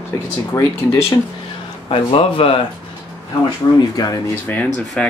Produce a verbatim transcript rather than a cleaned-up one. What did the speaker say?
I think it's in great condition. I love uh, how much room you've got in these vans. In fact,